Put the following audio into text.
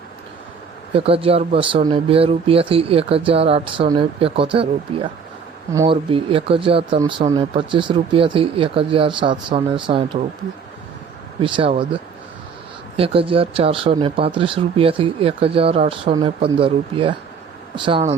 1202 રૂપિયાથી 1871 રૂપિયા. મોરબી 1325 રૂપિયાથી 1760 રૂપિયા. વિસાવદર 1435 રૂપિયાથી 1815 રૂપિયા. સાણંદ.